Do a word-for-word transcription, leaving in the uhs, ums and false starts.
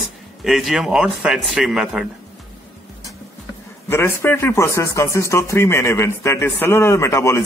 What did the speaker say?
A G M or side stream method. The respiratory process consists of three main events, that is cellular metabolism,